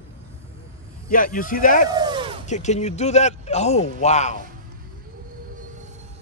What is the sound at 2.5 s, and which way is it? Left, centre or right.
A man's voice, centre.